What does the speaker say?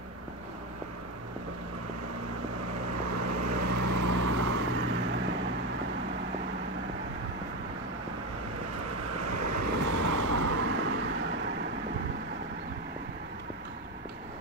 (no speech)